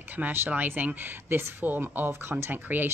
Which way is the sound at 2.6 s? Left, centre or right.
Right.